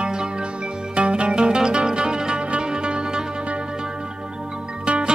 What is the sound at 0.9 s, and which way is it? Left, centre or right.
Music, right.